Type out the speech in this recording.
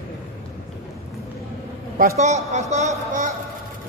Pasto, Pasto, Pak.